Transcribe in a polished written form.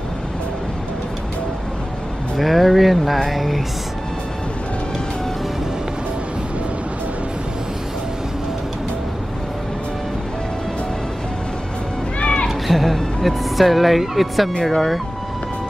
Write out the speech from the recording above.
Very nice. It's a mirror.